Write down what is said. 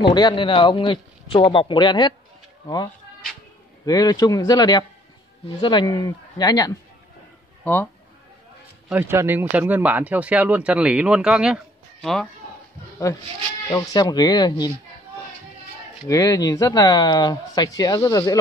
Màu đen nên là ông ấy cho bọc màu đen hết. Đó. Ghế nói chung rất là đẹp, rất là nhã nhặn. Đó. Đây, trần thì trần nguyên bản theo xe luôn, trần lỉ luôn các bác nhé. Đó. Đây, cho xem ghế này, nhìn ghế này nhìn rất là sạch sẽ, rất là dễ.